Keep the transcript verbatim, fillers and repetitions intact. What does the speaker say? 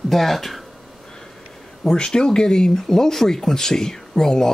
that we're still getting low frequency roll-off.